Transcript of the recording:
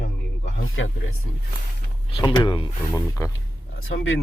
형님과 함께 하기로 했습니다. 선비는 얼마입니까? 선비.